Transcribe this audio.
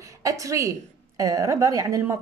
A tree، rubber يعني.